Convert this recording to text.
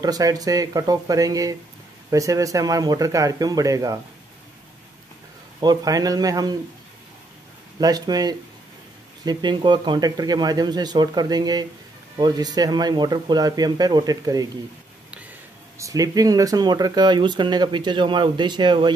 Motor side से cut off करेंगे वैसे वैसे हमारा मोटर का आरपीएम बढ़ेगा। और फाइनल में हम लास्ट में स्लिप रिंग को कॉन्टैक्टर के माध्यम से शॉर्ट कर देंगे और जिससे हमारी motor full RPM पर रोटेट करेगी। Slip ring induction motor का यूज़ करने का पीछे जो हमारा उद्देश्य है वह